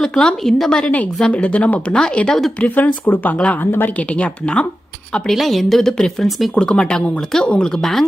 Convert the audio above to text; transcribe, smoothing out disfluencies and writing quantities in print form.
உங்களுக்குலாம் இந்த மாதிரியான எக்ஸாம் எழுதணும் அப்படின்னா ஏதாவது ப்ரிஃபரன்ஸ் கொடுப்பாங்களா அந்த மாதிரி கேட்டீங்க அப்படின்னா அப்படிலாம் எந்த வித ப்ரிஃபரன்ஸுமே கொடுக்க மாட்டாங்க. உங்களுக்கு பேங்க்.